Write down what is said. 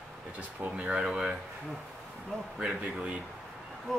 It just pulled me right away. Well, We had a big lead. Well,